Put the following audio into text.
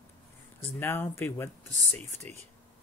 As now they went for safety.